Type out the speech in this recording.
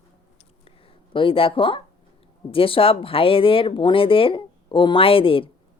তো এই দেখো, যেসব ভাইয়েদের, বোনেদের ও মায়েদের।